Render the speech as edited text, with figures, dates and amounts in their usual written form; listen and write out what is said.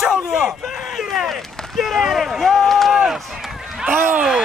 Shoulder up! Get at it! Get at it! Yes! Oh!